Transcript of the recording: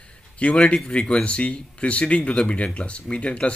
Cumulative frequency preceding to the median class. Median class.